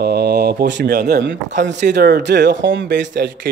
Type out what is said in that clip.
보시면은 considered home-based education.